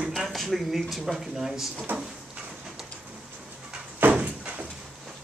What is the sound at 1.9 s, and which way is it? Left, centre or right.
Speech, right.